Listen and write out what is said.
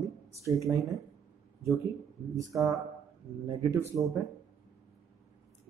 Straight line है जो कि जिसका नेगेटिव स्लोप है।